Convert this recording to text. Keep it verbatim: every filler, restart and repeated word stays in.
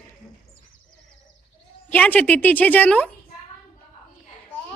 ક્યાં છે તીતી છે જાનુ?